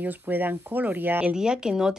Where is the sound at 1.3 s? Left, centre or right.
Centre.